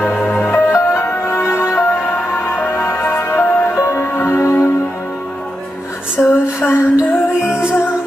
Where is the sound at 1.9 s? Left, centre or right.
Left.